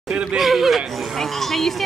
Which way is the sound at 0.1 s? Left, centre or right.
Right.